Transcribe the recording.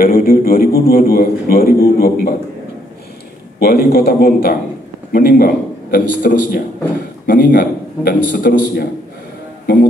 Periode 2022-2024. Wali Kota Bontang menimbang dan seterusnya, mengingat dan seterusnya.